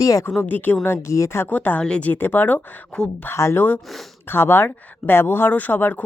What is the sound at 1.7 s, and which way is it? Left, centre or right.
Speech, centre.